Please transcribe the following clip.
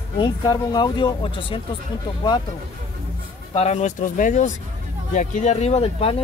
Un Carbon Audio 800.4 para nuestros medios de aquí de arriba del panel.